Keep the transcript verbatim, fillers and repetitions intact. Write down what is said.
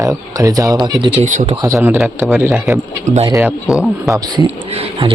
খালি জাবা পাখি দুটোই ছোটো খাঁচার মধ্যে রাখতে পারি, রাখে বাইরে রাখবো ভাবছি। আর।